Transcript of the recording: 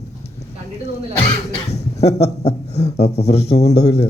കണ്ടിട്ട് തോന്നില്ല. അപ്പോൾ പ്രശ്നമൊന്നും ഉണ്ടാവില്ല.